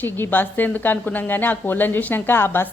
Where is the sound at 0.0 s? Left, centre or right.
Left.